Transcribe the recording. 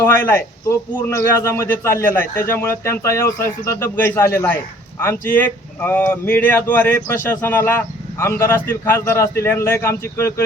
व्हायला आहे तो पूर्ण व्याजामध्ये चाललेला आहे. त्याच्यामुळे त्यांचा व्यवसाय सुद्धा डबघाईस आलेला आहे. आमची एक मीडियाद्वारे प्रशासनाला, आमदार असतील, खासदार असतील, यांना एक आमची कळकळी.